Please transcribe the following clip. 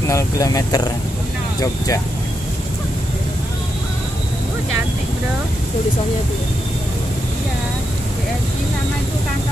0 km Jogja. Oh, cantik, bro. Tulisannya itu ya. Iya, BRI sama itu kantor.